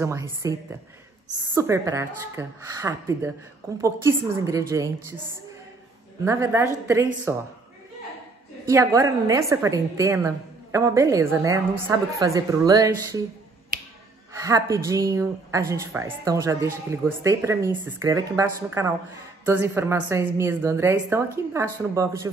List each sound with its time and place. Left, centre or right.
0.0 s a woman's voice: centre
6.2 s a woman's voice: centre
8.6 s a woman's voice: centre
14.4 s a woman's voice: centre